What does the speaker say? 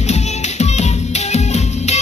(no speech)